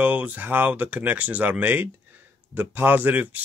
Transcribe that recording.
Shows how the connections are made. The positive